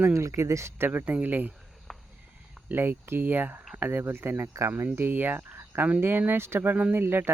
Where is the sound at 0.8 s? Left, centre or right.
Right.